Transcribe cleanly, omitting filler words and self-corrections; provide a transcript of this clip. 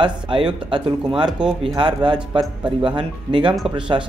आयुक्त अतुल कुमार को बिहार राज्य पथ परिवहन निगम का प्रशासन।